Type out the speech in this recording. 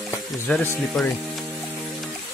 It's very slippery.